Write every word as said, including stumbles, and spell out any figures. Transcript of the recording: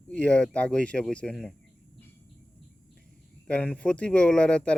ইয়া তাগো হিসাব হয়েছে অন্য। কারণ প্রতিভাওয়ালারা তারা।